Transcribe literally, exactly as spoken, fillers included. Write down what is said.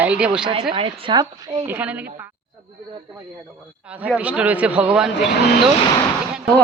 দিয়ে বসে আছে, পায়ের ছাপ এখানে নাকি রাধা কৃষ্ণ রয়েছে, ভগবান যে সুন্দর।